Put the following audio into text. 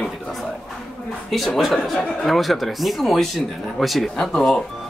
みてください。フィッシュも美味しかったでしょ。美味しかったです。肉も美味しいんだよね。美味しいです。あと。